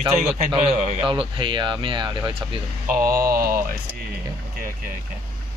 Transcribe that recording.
擠個 pen drive 落去嘅。 download 戲啊咩啊，你可以插呢度。哦，I see。OK。